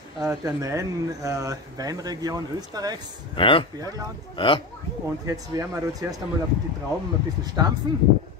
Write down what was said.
Der neuen Weinregion Österreichs, Bergland. Ja. Und jetzt werden wir da zuerst einmal auf die Trauben ein bisschen stampfen.